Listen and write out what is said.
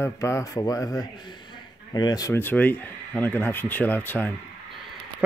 bath or whatever. I'm going to have something to eat and I'm going to have some chill out time.